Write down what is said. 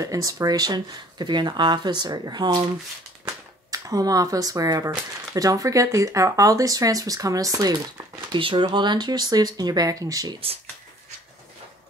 Inspiration, if you're in the office or at your home office, wherever. But don't forget, all these transfers come in a sleeve. Be sure to hold on to your sleeves and your backing sheets.